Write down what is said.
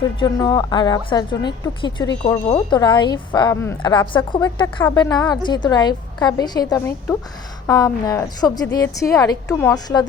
জন্য আর রাফসার জন্য একটু খিচুড়ি করব। তো রাফসা খুব একটা খাবে না, আর যেহেতু রাইফ খাবে সেহেতু আমি একটু সবজি দিয়েছি আর একটু মশলা।